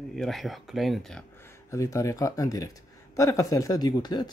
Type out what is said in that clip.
راح يحك العين نتاعو. هذه طريقه indirecte. الطريقة الثالثة des gouttelettes.